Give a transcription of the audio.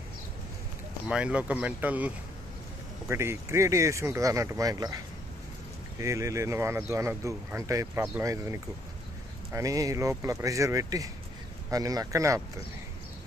మైండ్లో ఒక మెంటల్ ఒకటి క్రియేట్ చేసి ఉంటుంది అన్నట్టు మైండ్లో, ఏ లే నువ్వు అనద్దు అనద్దు అంటే ప్రాబ్లం అవుతుంది నీకు అని లోపల ప్రెషర్ పెట్టి అది నిన్ను అక్కడనే ఆపుతుంది.